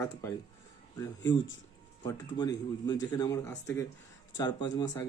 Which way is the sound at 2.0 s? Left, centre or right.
Centre.